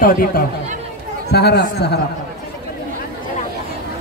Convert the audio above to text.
Dito. Sa harap, sa harap.